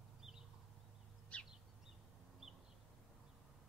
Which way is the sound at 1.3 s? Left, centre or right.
Left.